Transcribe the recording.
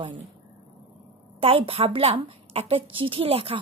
হয়নি, তাই ভাবলাম একটা চিঠি লেখা।